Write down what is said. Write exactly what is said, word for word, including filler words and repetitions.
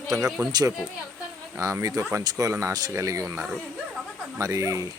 క్లుప్తంగా కొంచెంసేపు ఆ, మీతో పంచుకోవాలని ఆశ కలిగి ఉన్నారు. మరి.